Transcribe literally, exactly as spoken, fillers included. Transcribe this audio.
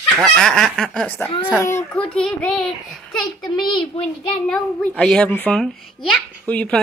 Ah, ah, ah, ah, stop, stop. Cool T V, take the me when you got no week. Are you having fun? Yep. Who you playing?